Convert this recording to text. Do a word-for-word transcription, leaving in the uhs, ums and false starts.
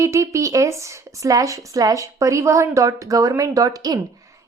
T P S slash slash Parivahan dot government dot in.